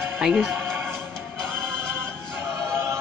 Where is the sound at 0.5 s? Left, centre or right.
Right.